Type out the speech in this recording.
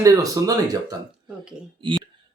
వస్తుందో నేను చెప్తాను. ఓకే. ఈ